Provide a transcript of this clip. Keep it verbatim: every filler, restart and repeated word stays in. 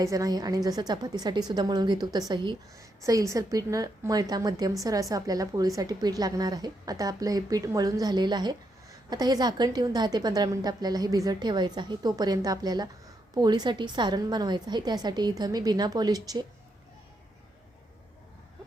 नाही आणि जसं चपातीसाठी सुद्धा मळून घेतो तसंही सैलसर पीठ न मळता मध्यमसर असं आपल्याला पोळीसाठी पीठ लागणार आहे. आता आपलं हे पीठ मळून झालेलं आहे. आता हे झाकण ठेवून दहा ते पंधरा मिनटं आपल्याला हे भिजत ठेवायचं आहे. तोपर्यंत आपल्याला पोळीसाठी सारण बनवायचं आहे. त्यासाठी इथं मी बिना पॉलिशचे.